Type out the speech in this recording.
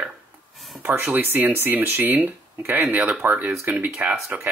Partially CNC machined, okay, and the other part is going to be cast, okay.